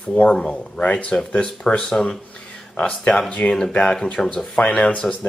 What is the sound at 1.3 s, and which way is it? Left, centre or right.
Speech, left.